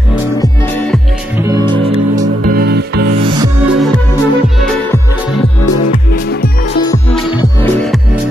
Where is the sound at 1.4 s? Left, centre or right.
Centre.